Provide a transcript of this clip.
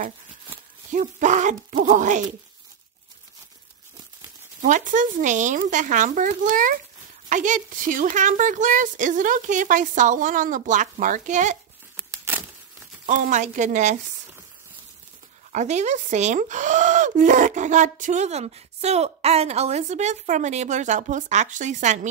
You bad boy. What's his name? The Hamburglar? I get two Hamburglers? Is it okay if I sell one on the black market? Oh my goodness. Are they the same? Look, I got two of them. So, and Elizabeth from Enablers Outpost actually sent me